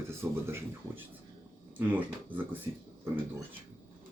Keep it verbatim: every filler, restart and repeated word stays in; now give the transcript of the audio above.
Особо даже не хочется. Можно закусить помидорчиком.